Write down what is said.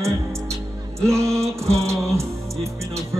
Loco, if me no.